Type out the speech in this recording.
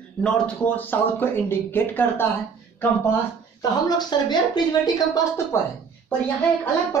North को south को indicate करता है कंपास। तो हम लोग surveyor prismatic compass तो पढ़े, पर यहाँ एक अलग।